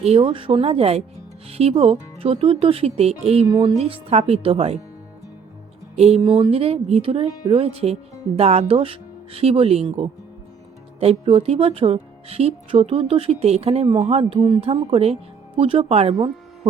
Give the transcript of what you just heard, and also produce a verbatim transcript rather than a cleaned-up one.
এও শোনা যায়, শিব চতুর্দশীতে এই মন্দির স্থাপিত হয়। এই মন্দিরের ভিতরে রয়েছে দ্বাদশ শিবলিঙ্গ। তাই প্রতি বছর শিব চতুর্দশীতে এখানে মহা ধুমধাম করে পুজো পার্বণ।